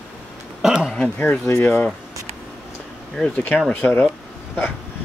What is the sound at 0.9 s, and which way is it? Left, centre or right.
Speech, centre.